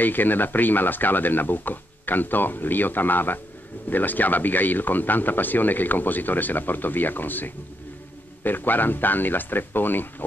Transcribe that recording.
Che nella prima La Scala del Nabucco cantò L'io t'amava della schiava Abigail con tanta passione che il compositore se la portò via con sé. Per 40 anni la Strepponi,